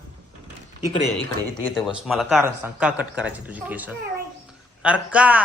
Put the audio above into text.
इकडे ये, इकडे, इथे इथे बस. मला कारण सांग, का कट करायची तुझी केस? अरे का?